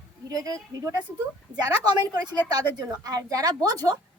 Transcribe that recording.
ভিডিওটা শুধু যারা কমেন্ট করেছিলে তাদের জন্য, আর যারা বোঝো।